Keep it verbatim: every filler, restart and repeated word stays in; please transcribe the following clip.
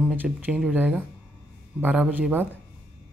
में जब चेंज हो जाएगा बारह बजे बाद।